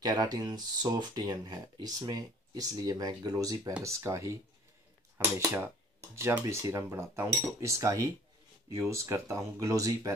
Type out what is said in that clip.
Keratin सॉफ्टियन है इसमें, इसलिए मैं ग्लोजी पेरिस का ही हमेशा जब भी सीरम बनाता हूँ तो इसका ही यूज़ करता हूँ, ग्लोजी।